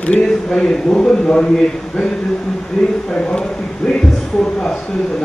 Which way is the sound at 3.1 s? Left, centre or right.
Centre.